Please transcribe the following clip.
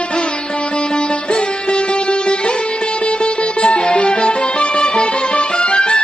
(no speech)